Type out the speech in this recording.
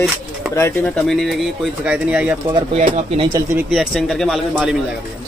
Variety में कमी नहीं रहेगी, कोई शिकायत नहीं आएगी आपको। अगर कोई आइटम आपकी नहीं चलती बिकती, एक्सचेंज करके माल में माल ही मिल जाएगा भैया।